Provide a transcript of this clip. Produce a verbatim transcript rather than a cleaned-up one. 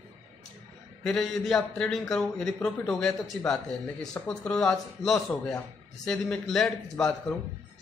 फिर यदि आप ट्रेडिंग करो, यदि प्रॉफिट हो गया तो अच्छी बात है, लेकिन सपोज करो आज लॉस हो गया, जैसे यदि मैं एक लेड की बात करूँ।